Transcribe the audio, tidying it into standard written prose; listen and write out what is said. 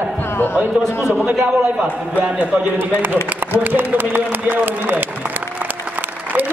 Ho detto: ma scusa, come cavolo hai fatto in 2 anni a togliere di mezzo 200 milioni di euro di debiti? E